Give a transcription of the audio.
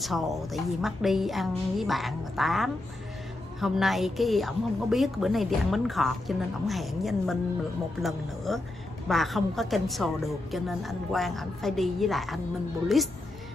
Tại vì mắc đi ăn với bạn mà Tám. Hôm nay cái ổng không có biết bữa nay đi ăn bánh khọt, cho nên ổng hẹn với anh Minh một lần nữa và không có cancel được, cho nên anh Quang ảnh phải đi với lại anh Minh Police.